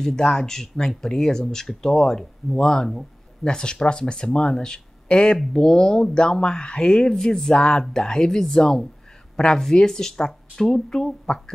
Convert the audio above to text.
Atividade na empresa, no escritório, no ano, nessas próximas semanas, é bom dar uma revisada, revisão, para ver se está tudo bacana.